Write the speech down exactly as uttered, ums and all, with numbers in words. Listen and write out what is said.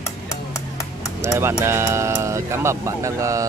Đây bạn uh, cá mập bạn đang uh,